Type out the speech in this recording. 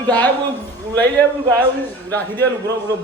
ગાય લઈ લે, ગાય રાખી દે લુગડો.